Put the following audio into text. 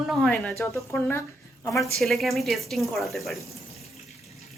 হয় না যতক্ষণ না আমার ছেলেকে আমি টেস্টিং করাতে পারি।